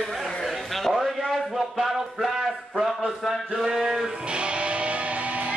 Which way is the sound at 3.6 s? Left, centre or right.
Centre.